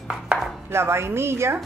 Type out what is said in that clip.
La vainilla.